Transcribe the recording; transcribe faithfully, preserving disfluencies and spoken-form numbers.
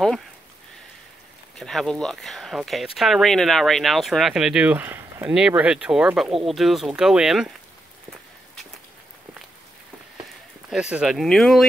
Home. Can have a look. Okay, it's kind of raining out right now, so we're not going to do a neighborhood tour, but what we'll do is we'll go in. This is a newly